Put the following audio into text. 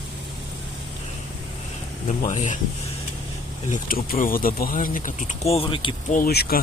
Немає електропривода багажника, тут коврики, полочка.